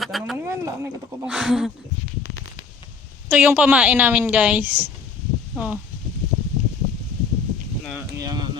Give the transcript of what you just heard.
Ano man man, lang kita ko bang. Ito yung pamain namin, guys. Oh. Na, iya nga.